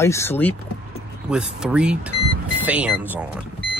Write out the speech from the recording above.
I sleep with 3 fans on.